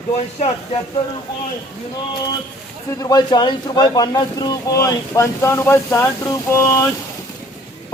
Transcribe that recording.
278 रुपये विनोद, 30 रुपये, 40 रुपये, 50 रुपये, 55 रुपये, 60 रुपये.